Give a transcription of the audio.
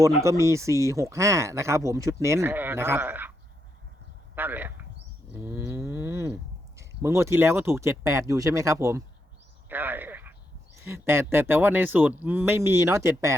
บนก็มี 465 นะครับผมชุดเน้นนะครับ นั่นแหละ เมื่องวดที่แล้วก็ถูก 78 อยู่ใช่ไหมครับผม ใช่ แต่ว่าในสูตรไม่มีเนาะ78